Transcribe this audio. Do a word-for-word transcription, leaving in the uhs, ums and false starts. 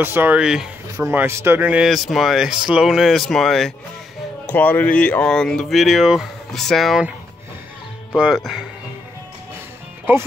Sorry for my stutterness, my slowness, my quality on the video, the sound, but hopefully.